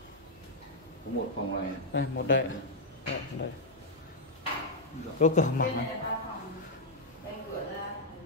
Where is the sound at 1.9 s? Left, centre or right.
Left.